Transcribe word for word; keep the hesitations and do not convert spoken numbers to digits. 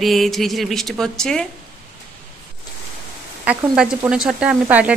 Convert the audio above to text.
ঝিরিঝিরি বৃষ্টি পড়ছে। এখন বাজে পৌনে ছটা। আমি পার্লার।